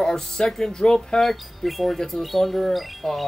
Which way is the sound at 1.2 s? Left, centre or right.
Centre.